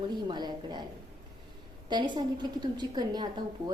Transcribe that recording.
हिमालयाकडे आले. त्यांनी सांगितले की तुमची कन्या आता उपवास.